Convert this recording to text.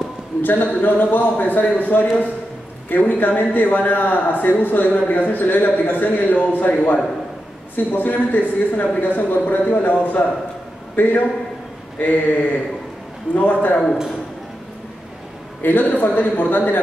Ya no podemos pensar en usuarios que únicamente van a hacer uso de una aplicación. Yo le doy la aplicación y él lo va a usar igual. Sí, posiblemente si es una aplicación corporativa la va a usar, pero no va a estar a gusto. El otro factor importante en la